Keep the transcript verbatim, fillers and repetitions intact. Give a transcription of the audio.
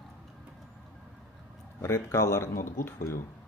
Red color not good for you.